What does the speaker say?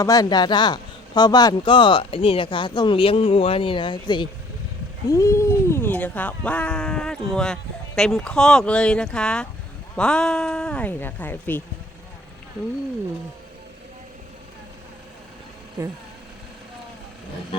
บ้านดาด้าพ่อบ้านก็นี่นะคะ ต้องเลี้ยงงัวนี่นะสิ นี่นะคะว้าดงัวเต็มคอกเลยนะคะว้ายนะคะสิ